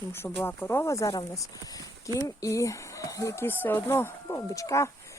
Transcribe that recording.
Тому що була корова, зараз у нас кінь і якісь все одно, бо бичка.